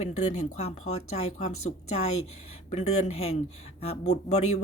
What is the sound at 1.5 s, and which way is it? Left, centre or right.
Speech, left.